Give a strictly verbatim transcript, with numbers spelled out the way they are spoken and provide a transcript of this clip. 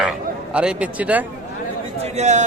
আর এই পিচ্ছিটা?